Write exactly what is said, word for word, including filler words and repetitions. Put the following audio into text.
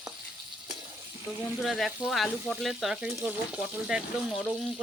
তো বন্ধুরা দেখো, আলু পটলের তরকারি করব। পটলটা একদম নরম।